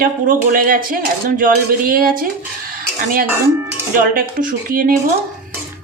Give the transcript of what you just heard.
এটা পুরো গলে গেছে, একদম জল বেরিয়ে গেছে। আমি একদম জলটা একটু শুকিয়ে নেব।